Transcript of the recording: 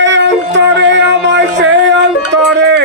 অন্তরে আমায় সে অন্তরে।